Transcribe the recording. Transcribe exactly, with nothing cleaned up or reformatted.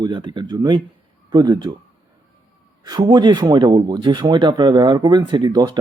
জাতিকার জন্যই প্রযোজ্য। শুভ যে সময়টা বলবো, যে সময়টা আপনারা ব্যবহার করবেন সেটি দশটা।